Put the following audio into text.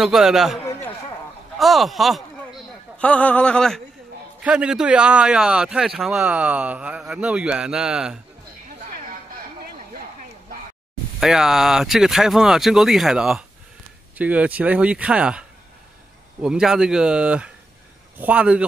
过来的。哦，好，好，好，好嘞，好嘞。看这个队啊，哎呀，太长了，还那么远呢。哎呀，这个台风啊，真够厉害的啊！这个起来以后一看啊，我们家这个花的这个。